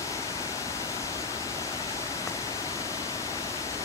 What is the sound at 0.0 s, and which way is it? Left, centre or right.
Pink noise, left.